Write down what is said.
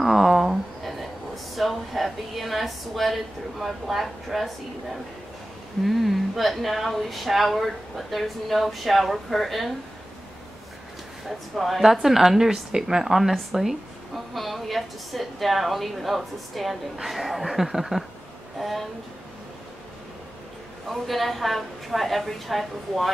Oh. And it was so heavy, and I sweated through my black dress even. But now we showered, but there's no shower curtain. That's fine. That's an understatement, honestly. You have to sit down even though it's a standing shower. And I'm gonna try every type of wine.